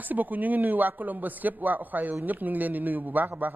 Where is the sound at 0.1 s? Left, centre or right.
Right.